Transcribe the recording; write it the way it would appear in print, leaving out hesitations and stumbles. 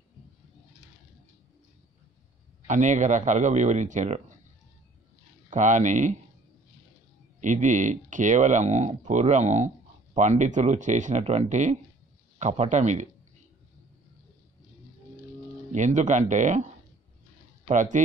అనేక రకాలుగా వివరించారు. కానీ ఇది కేవలము పూర్వము పండితులు చేసినటువంటి కపటం ఇది. ఎందుకంటే ప్రతి